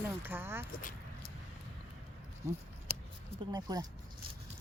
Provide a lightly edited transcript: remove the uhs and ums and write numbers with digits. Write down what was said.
น้องคะ เบิ่งในพุ่นน่ะ